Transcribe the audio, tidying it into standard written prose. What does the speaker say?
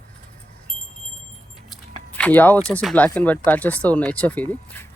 ఈ ఆవు వచ్చేసి black and white ప్యాచెస్తో ఉన్న హెచ్ఎఫ్ ఇది.